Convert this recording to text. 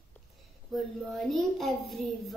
Good morning everyone.